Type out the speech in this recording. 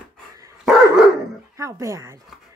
How bad?